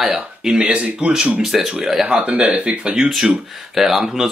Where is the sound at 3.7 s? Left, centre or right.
Centre.